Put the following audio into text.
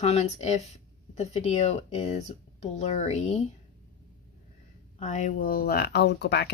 Comments if the video is blurry. I'll go back.